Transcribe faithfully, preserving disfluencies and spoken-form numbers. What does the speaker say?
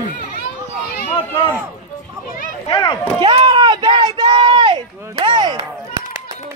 Get him! Get him, baby! Yes!